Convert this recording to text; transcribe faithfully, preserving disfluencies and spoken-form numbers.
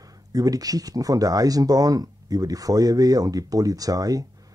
Über die Geschichten von der Eisenbahn, über die Feuerwehr und die Polizei.